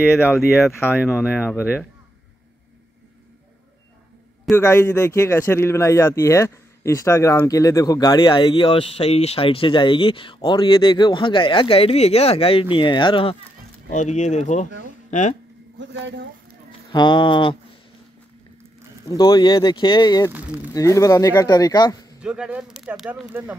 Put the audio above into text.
ये डाल दिया था इन्होंने यहाँ पर। तो गाइस देखिए कैसे रील बनाई जाती है इंस्टाग्राम के लिए। देखो गाड़ी आएगी और सही साइड से जाएगी। और ये देखो वहाँ गाइड भी है क्या? गाइड नहीं है यार वहाँ। और ये देखो हैं, हाँ तो ये देखिए ये रील बनाने का तरीका। जो गाड़ी।